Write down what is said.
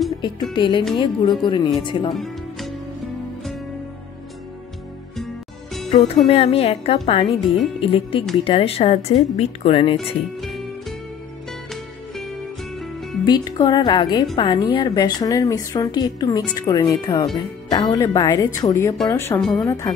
একটু টেলে নিয়ে গুঁড়ো করে নিয়েছিলাম। প্রথমে আমি 1 কাপ পানি দিয়ে ইলেকট্রিক বিটারের সাহায্যে বিট করে নিয়েছি। বিট করার আগে পানি আর বেসনের মিশ্রণটি একটু মিক্সড করে নিতে হবে, তাহলে বাইরে ছড়িয়ে পড়ার সম্ভাবনা থাকবে।